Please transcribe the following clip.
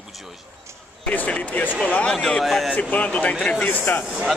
De hoje. Luiz Felipe Scolari participando da entrevista.